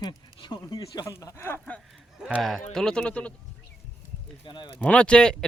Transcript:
হ্যাঁ, তোলো তোলো তোলো। মনে হচ্ছে।